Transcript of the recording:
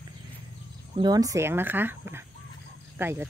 ย้อนแสงนะคะ พุ้นน่ะ ใกล้จะ